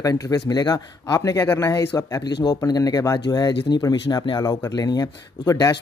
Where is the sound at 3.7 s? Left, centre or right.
Left.